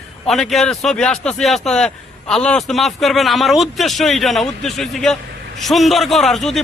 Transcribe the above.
অনেকের ছবি আসতেছে আসতেছে, আল্লাহর হস্তে মাফ করবেন, আমার উদ্দেশ্য এইটা না, উদ্দেশ্য হচ্ছে গিয়ে সুন্দর করার। যদি।